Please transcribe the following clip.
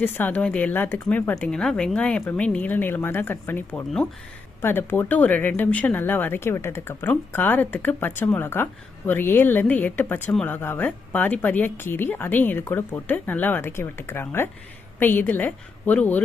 சாதம் இது எல்லாத்துக்குமே பார்த்திங்கன்னா வெங்காயம் எப்பவுமே நீள நீளமாக தான் கட் பண்ணி போடணும். இப்போ அதை போட்டு ஒரு 2 நிமிஷம் நல்லா வதக்கி விட்டதுக்கப்புறம் காரத்துக்கு பச்சை மிளகா ஒரு 7லேருந்து 8 பச்சை மிளகாவை பாதி பாதியாக கீறி அதையும் இது கூட போட்டு நல்லா வதக்கி விட்டுக்கிறாங்க. இப்போ இதில் ஒரு